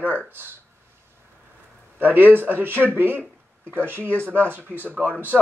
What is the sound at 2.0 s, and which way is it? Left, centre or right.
Speech, right.